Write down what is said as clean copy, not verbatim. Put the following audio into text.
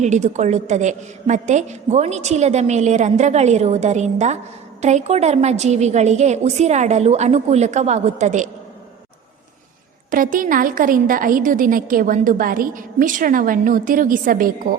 ಹಿಡಿದುಕೊಳ್ಳುತ್ತದೆ. ಮತ್ತು ಗೋಣಿಚೀಲದ ಮೇಲೆ ರಂಧ್ರಗಳಿರುವುದರಿಂದ ಟ್ರೈಕೋಡರ್ಮಾ ಜೀವಿಗಳಿಗೆ ಉಸಿರಾಡಲು ಅನುಕೂಲಕವಾಗುತ್ತದೆ. ಪ್ರತಿ 4ರಿಂದ 5 ದಿನಕ್ಕೆ ಒಂದು ಬಾರಿ ಮಿಶ್ರಣವನ್ನು ತಿರುಗಿಸಬೇಕು.